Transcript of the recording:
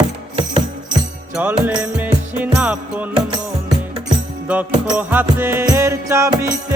চলে মেশিন আপন মনে, দক্ষ হাতের চাবিতে।